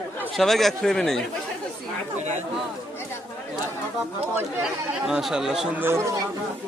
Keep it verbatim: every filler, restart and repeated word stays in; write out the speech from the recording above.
সবাইকে এক ফ্রেমে নেই। মাশাআল্লাহ, সুন্দর।